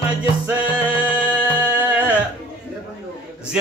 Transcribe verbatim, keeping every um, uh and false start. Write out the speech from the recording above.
جسا.